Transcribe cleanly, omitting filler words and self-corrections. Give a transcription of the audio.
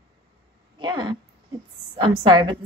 Yeah, I'm sorry, but